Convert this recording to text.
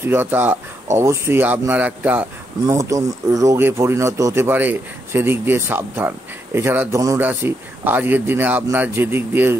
অস্থিরতা অবশ্যই আপনার একটা নতুন রোগে পরিণত হতে পারে, সেদিক দিয়ে সাবধান। এছাড়া ধনুরাশি, আজকের দিনে আপনার যেদিক দিয়ে